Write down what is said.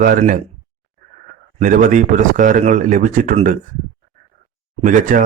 നിരവധി പുരസ്കാരങ്ങൾ ലഭിച്ചിട്ടുണ്ട്. മികച്ച